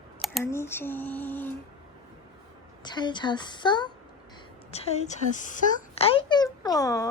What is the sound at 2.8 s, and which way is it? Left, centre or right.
A child's voice, centre.